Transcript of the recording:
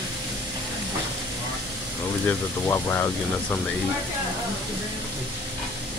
We just at the Waffle House getting us something to eat.